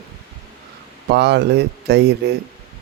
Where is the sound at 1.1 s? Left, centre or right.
Right.